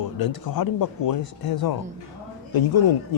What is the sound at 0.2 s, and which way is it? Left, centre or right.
A man's voice, left.